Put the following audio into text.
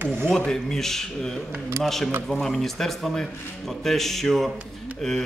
Угоди між нашими двома міністерствами про те, що